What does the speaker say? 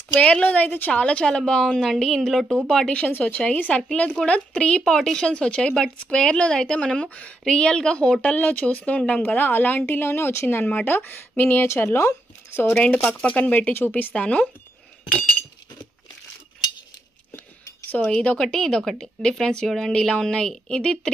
స్క్వేర్లో అయితే చాలా చాలా బాగుందండి. ఇందులో 2 పార్టిషన్స్ వచ్చాయి. సర్కిల్లో కూడా 3 పార్టిషన్స్ వచ్చాయి. బట్ స్క్వేర్లో అయితే మనము రియల్గా హోటల్లో చూస్తూ ఉంటాం కదా, అలాంటిలోనే వచ్చిందనమాట మినియేచర్లో. సో రెండు పక్క పక్కన పెట్టి చూపిస్తాను. సో ఇదొకటి ఇదొకటి డిఫరెన్స్ చూడండి, ఇలా ఉన్నాయి. ఇది 3.